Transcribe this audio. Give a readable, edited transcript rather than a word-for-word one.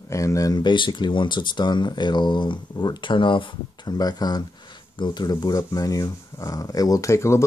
And then basically once it's done, it'll turn off, turn back on, go through the boot up menu. It will take a little bit.